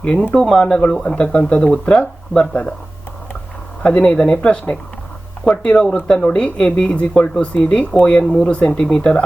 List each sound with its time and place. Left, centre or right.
0.0 s speech: centre
3.8 s speech: centre